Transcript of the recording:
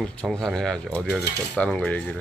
정산해야지. 어디 어디 썼다는 거 얘기를.